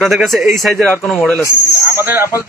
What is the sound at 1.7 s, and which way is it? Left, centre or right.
Speech, right.